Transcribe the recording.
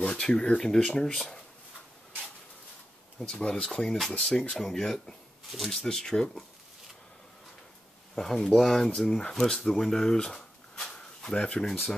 Our two air conditioners. That's about as clean as the sink's gonna get, at least this trip. I hung blinds in most of the windows for the afternoon sun.